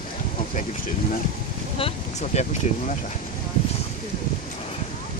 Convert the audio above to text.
Han skal jeg ikke forstyrre noe mer. Skal ikke jeg forstyrre noe mer, så.